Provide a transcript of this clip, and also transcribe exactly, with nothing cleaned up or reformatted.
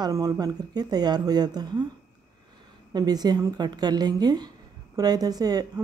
Armhole बन करके तैयार हो जाता है। अब इसे हम कट कर लेंगे पूरा इधर से हम।